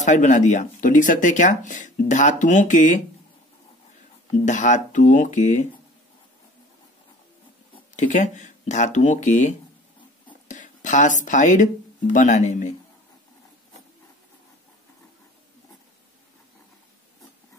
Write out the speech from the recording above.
बना दिया। तो लिख सकते हैं क्या, धातुओं के, ठीक है, धातुओं के फास्फाइड बनाने में।